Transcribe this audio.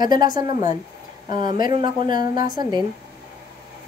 Kadalasan naman, meron ako naranasan din.